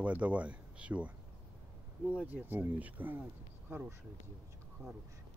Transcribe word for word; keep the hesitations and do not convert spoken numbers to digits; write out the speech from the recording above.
Давай, давай, все. Молодец. Умничка. Молодец. Хорошая девочка, хорошая.